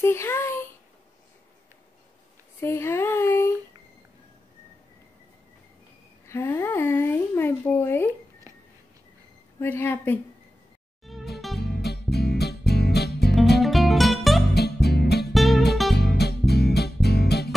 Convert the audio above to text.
Say hi. Say hi. Hi, my boy. What happened?